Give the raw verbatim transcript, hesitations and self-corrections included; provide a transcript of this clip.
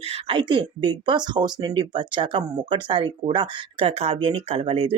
అయితే big boss house నుండి వచ్చాక ఒకటిసారి కూడా కావ్యని కలవలేదు.